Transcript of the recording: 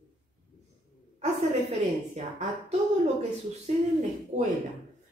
Hace referencia a todo lo que sucede en la escuela.